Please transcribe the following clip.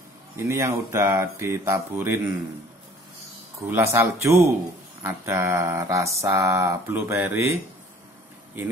Ini yang udah ditaburin gula salju, ada rasa blueberry. Ini.